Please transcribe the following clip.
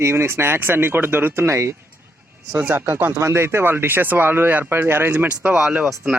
Evening snacks అన్నీ కూడా దొరుకుతున్నాయి. సో చక్కగా కొంతమంది అయితే వాళ్ళ డిషెస్ వాళ్ళు అరేంజ్మెంట్స్తో వాళ్ళే వస్తున్నారు.